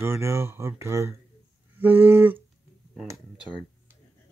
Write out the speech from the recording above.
Go now. I'm tired. I'm tired.